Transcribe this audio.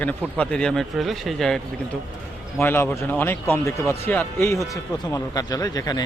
এখানে ফুটপাত area metro রেলের, সেই জায়গাটাতে কিন্তু ময়লা আবর্জনা অনেক কম দেখতে পাচ্ছি। আর এই হচ্ছে প্রথম আলোর কার্যালয়, যেখানে।